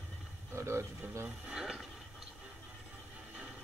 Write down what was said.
Oh, do I have to jump down?